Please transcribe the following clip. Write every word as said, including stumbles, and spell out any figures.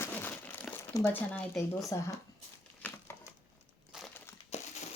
ತುಂಬ ಚೆನ್ನಾಗೈತೆ ಇದು ಸಹ.